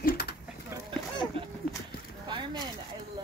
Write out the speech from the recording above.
Carmen, I love.